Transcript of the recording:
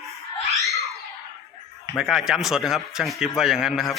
ไม่กล้าจ้ำสดนะครับ ช่างกิฟว่าอย่างนั้นนะครับ